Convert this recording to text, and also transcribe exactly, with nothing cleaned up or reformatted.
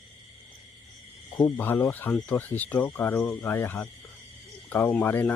খুব ভালো, শান্ত শিষ্ট, কারো গায়ে হাত কাউ মারে না।